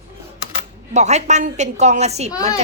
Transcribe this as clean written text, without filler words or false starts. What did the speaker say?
บอกให้ปั้นเป็นกองละ10มันจะ